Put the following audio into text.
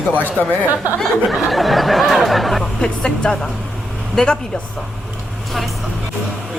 이거 맛있다며. 백색 짜장. 내가 비볐어. 잘했어.